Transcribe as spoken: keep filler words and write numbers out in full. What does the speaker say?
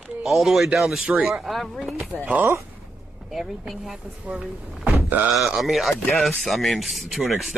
All the way down the street. For a reason. Huh? Everything happens for a reason. Uh, I mean, I guess. I mean, to an extent.